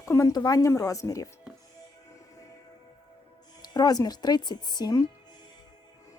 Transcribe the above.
Коментуванням розмірів. Розмір 37.